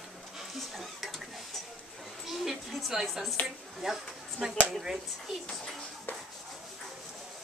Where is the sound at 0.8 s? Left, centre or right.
Centre.